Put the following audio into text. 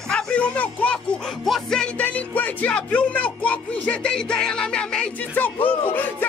Abriu o meu coco, você é delinquente, abriu o meu coco, injetei ideia na minha mente, seu burro. Cê